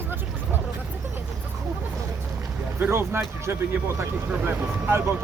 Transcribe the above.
Wyrównać, żeby nie było takich problemów. Albo